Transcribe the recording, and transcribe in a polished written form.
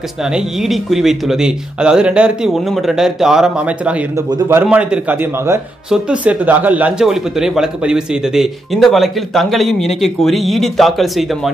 கிருஷ்ணனை இடி குறிவைத்துள்ளது. அதாவது 2001 மற்றும் 2006 அமைச்சராக இருந்தபோது வருமானத்திற்கு அதிகமாக சொத்து சேர்த்ததாக லஞ்ச ஒழிப்புத்துறை வழக்கு பதிவு செய்தது. இந்த வழக்கில் தங்களையும் இணைக்க கோரி இடி தாக்கல் செய்த மனு.